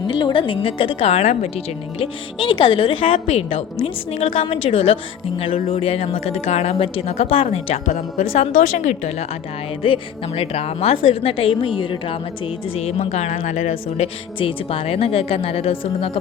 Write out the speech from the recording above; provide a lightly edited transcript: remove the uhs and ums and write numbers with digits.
എന്നിലൂടെ നിങ്ങൾക്കത് കാണാൻ പറ്റിയിട്ടുണ്ടെങ്കിൽ എനിക്കതിലൊരു ഹാപ്പി ഉണ്ടാവും. മീൻസ് നിങ്ങൾ കമൻറ്റ് ഇടുമല്ലോ, നിങ്ങളുള്ളൂടെയാണ് നമുക്കത് കാണാൻ പറ്റിയെന്നൊക്കെ പറഞ്ഞിട്ട്. അപ്പോൾ നമുക്കൊരു സന്തോഷം കിട്ടുമല്ലോ. അതായത് നമ്മൾ ഡ്രാമാസ് ഇടുന്ന ടൈം ഈ ഒരു ഡ്രാമ ചേച്ചി ചെയ്യുമ്പം കാണാൻ നല്ല രസമുണ്ട്, ചേച്ചി പറയുന്ന കേൾക്കാൻ നല്ല രസമുണ്ടെന്നൊക്കെ.